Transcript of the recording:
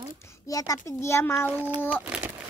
Ya, tapi dia malu.